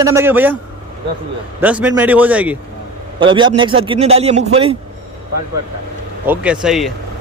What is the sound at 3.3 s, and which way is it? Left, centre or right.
A man's voice, centre.